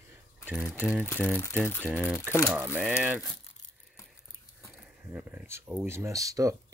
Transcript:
Dun, dun, dun, dun, dun. Come on, man. It's always messed up.